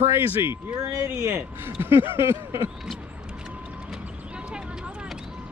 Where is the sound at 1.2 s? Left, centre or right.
Right.